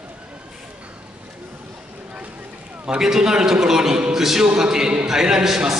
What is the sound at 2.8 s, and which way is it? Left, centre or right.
A man's voice, centre.